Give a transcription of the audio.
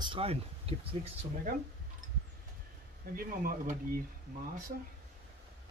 Rein, gibt's nichts zu meckern. Dann gehen wir mal über die Maße.